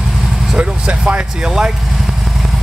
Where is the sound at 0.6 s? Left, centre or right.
Centre.